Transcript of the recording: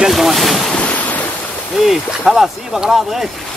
قلبه ما إيه خلاص جيب اغراضك.